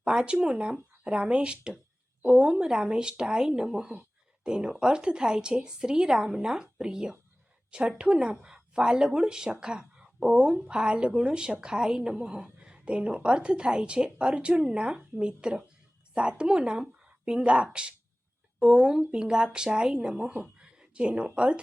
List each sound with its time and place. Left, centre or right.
0.0 s a woman's voice: centre